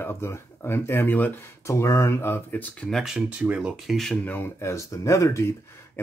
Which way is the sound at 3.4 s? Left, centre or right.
Centre.